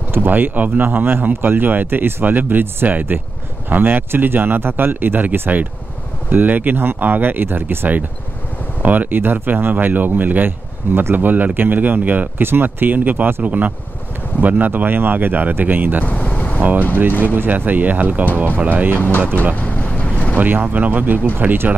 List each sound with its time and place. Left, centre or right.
0.1 s speech: right
12.4 s speech: right
16.1 s vehicle: left
16.5 s speech: right
18.9 s speech: left
19.5 s vehicle: left
19.9 s boat: left
20.3 s speech: right